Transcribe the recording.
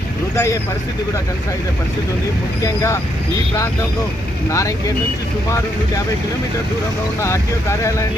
వృధా అయ్యే పరిస్థితి కూడా కొనసాగే పరిస్థితి ఉంది. ముఖ్యంగా ఈ ప్రాంతంలో నారాయణఖేడ్ నుంచి సుమారు 150 కిలోమీటర్ దూరంలో ఉన్న ఆర్టీఓ కార్యాలయాన్ని.